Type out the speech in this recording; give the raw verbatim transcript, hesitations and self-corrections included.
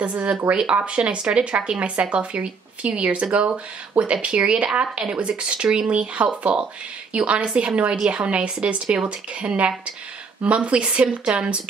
This is a great option. I started tracking my cycle a few, few years ago with a period app, and it was extremely helpful. You honestly have no idea how nice it is to be able to connect monthly symptoms.